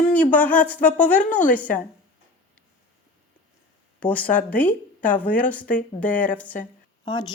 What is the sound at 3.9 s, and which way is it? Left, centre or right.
A woman's voice, centre.